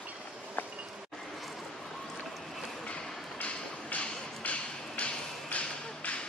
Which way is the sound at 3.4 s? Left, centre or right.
Left.